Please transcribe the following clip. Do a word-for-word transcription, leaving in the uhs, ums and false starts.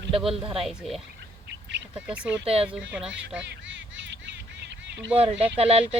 Double धरायचे. आता कसं होतंय अजून कोणास ठाऊक. बरड्या कलाल. तर.